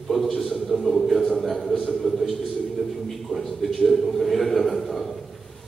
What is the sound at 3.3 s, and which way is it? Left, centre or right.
A man's voice, centre.